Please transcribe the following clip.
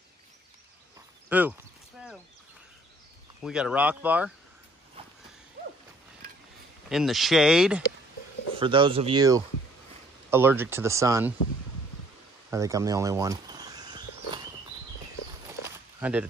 Boo. Boo. We got a rock bar in the shade. For those of you allergic to the sun, I think I'm the only one. I did a